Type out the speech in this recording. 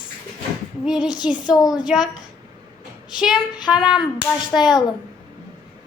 Bir ikisi olacak. Şimdi hemen başlayalım.